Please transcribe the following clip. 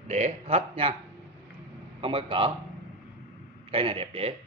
Để hết nha, không có cỡ. Cây này đẹp đẽ.